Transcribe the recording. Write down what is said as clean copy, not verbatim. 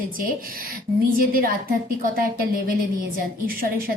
যে নিজেদের আধ্যাত্মিকতা একটা লেভেলে নিয়ে যান, ঈশ্বরের সাথে।